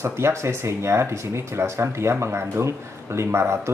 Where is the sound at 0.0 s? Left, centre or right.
Right.